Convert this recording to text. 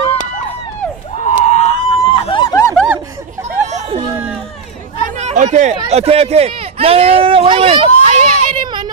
Okay. No, wait. Are you eating my